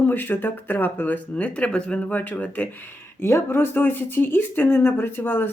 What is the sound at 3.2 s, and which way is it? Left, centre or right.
Speech, left.